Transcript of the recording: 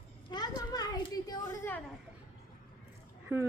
हा, माहिती तेवढं झालं आता.